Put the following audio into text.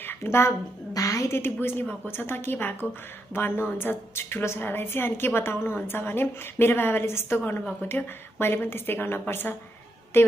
भाइ त्यति बुझ्ने भएको छ त के भएको भन्नुहुन्छ ठुलो छोरालाई चाहिँ। अनि के बताउनुहुन्छ भने मेरो बाबाले जस्तो गर्नुभएको थियो मैले पनि त्यस्तै गर्नुपर्छ। त्यही।